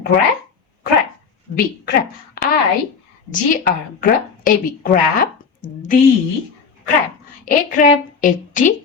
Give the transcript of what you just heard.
Crab, B crab, I G R gr A B grab, the crab, a crab একটি।